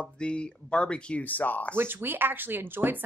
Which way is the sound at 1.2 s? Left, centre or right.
Left.